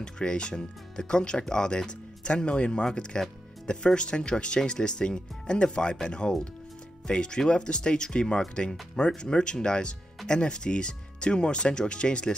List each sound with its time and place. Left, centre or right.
0.0 s speech: left